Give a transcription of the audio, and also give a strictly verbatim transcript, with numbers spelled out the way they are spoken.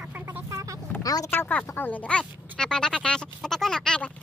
Aonde tá o copo? Oh, meu Deus. Olha, rapaz, dá com a caixa. Outra coisa não, água.